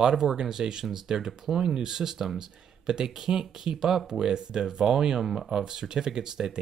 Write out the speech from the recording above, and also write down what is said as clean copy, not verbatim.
A lot of organizations, they're deploying new systems, but they can't keep up with the volume of certificates that they